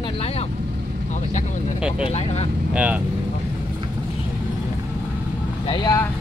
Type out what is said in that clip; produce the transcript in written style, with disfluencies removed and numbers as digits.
Nên lấy không? Thôi mình chắc mình không nên lấy đâu ha. À. Vậy.